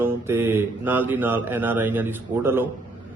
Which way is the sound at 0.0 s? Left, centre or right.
Centre.